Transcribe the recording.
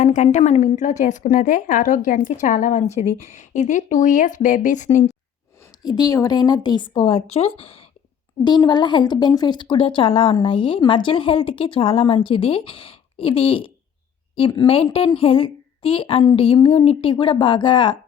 దానికంటే మనం ఇంట్లో చేసుకున్నదే ఆరోగ్యానికి చాలా మంచిది. ఇది 2 ఇయర్స్ బేబీస్ నుంచి ఇది ఎవరైనా తీసుకోవచ్చు. దీనివల్ల హెల్త్ బెనిఫిట్స్ కూడా చాలా ఉన్నాయి. మజిల్ హెల్త్కి చాలా మంచిది. ఇది maintain healthy and immunity కూడా బాగా.